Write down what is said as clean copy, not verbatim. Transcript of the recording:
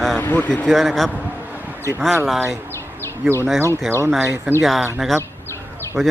ผู้ติดเชื้อนะครับ 15 ราย อยู่ในห้องแถวในสัญญานะครับ เพราะฉะ